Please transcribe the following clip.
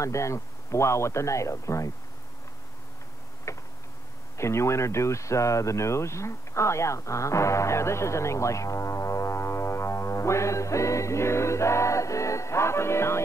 In well with the natives. Right. Can you introduce the news? Oh, yeah. Uh-huh. Here, this is in English. With big news as it's happening. Now,